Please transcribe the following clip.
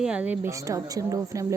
అదే best option లో ఫ్లేమ్లో.